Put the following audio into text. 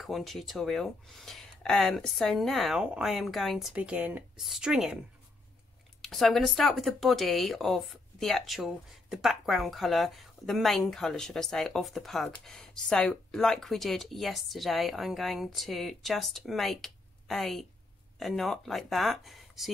Acorn tutorial. So now I am going to begin stringing. So I'm going to start with the body of the background colour, the main colour, should I say, of the pug. So like we did yesterday, I'm going to just make a knot like that. So